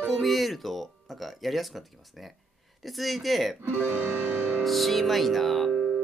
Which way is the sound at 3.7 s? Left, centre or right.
Right.